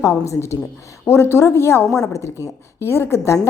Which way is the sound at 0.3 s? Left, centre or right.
Left.